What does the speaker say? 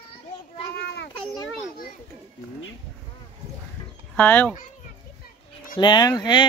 हाय लैन है।